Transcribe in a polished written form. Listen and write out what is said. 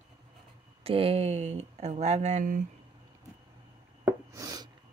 Day 11.